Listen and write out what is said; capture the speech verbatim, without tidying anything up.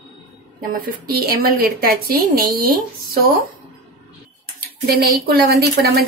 நம்ம fifty ML எடுத்தாச்சு நெய். ஸோ இந்த நெய்க்குள்ள வந்து இப்போ நம்ம.